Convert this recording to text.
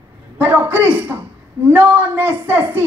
Pero Cristo no necesita.